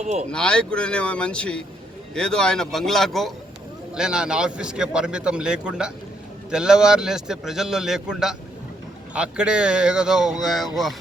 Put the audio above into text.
నాయకుడు అనే మనిషి ఏదో ఆయన బంగ్లాకో లేదా ఆయన ఆఫీస్కే పరిమితం లేకుండా, తెల్లవారు లేస్తే ప్రజల్లో లేకుండా అక్కడే ఏదో.